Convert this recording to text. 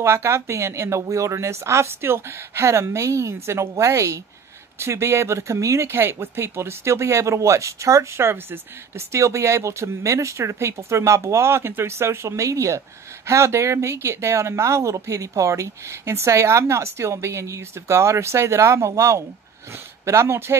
Like I've been in the wilderness, I've still had a means and a way to be able to communicate with people, to still be able to watch church services, to still be able to minister to people through my blog and through social media. How dare me get down in my little pity party and say I'm not still being used of God, or say that I'm alone. But I'm going to tell